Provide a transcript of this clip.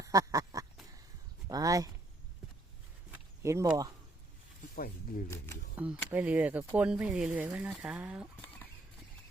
ไป เห็นบ่ ไปเรื่อยๆ อยู่ ไปเรื่อยๆ ก็ก้นไปเรื่อยๆ ไว้เนาะเท้า